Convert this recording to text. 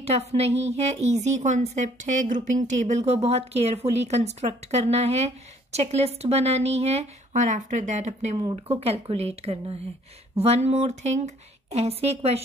Tough नहीं है, easy concept है। ग्रुपिंग टेबल को बहुत केयरफुली कंस्ट्रक्ट करना है, चेकलिस्ट बनानी है और आफ्टर that अपने मोड को कैलकुलेट करना है। One more thing, ऐसे क्वेश्चन।